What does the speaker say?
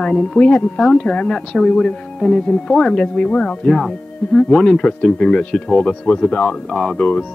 And if we hadn't found her, I'm not sure we would have been as informed as we were ultimately. Yeah. Mm-hmm. One interesting thing that she told us was about those